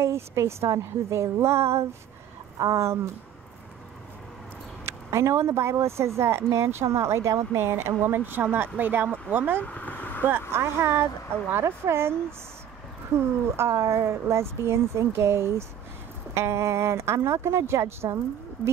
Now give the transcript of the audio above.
Based on who they love. I know in the Bible it says that man shall not lay down with man and woman shall not lay down with woman, but I have a lot of friends who are lesbians and gays, and I'm not going to judge them.